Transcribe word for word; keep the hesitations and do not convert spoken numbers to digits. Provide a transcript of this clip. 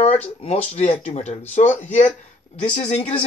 Most reactive metal. So here this is increasing.